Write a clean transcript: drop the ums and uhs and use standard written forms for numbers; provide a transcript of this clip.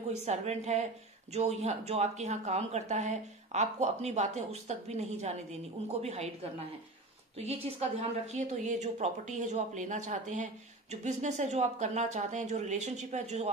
कोई सर्वेंट है जो आपके यहाँ काम करता है, आपको अपनी बातें उस तक भी नहीं जाने देनी, उनको भी हाइड करना है। तो ये चीज का ध्यान रखिए। तो ये जो प्रॉपर्टी है जो आप लेना चाहते हैं, जो बिजनेस है जो आप करना चाहते हैं, जो रिलेशनशिप है जो